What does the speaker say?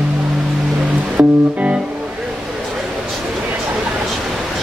(no speech)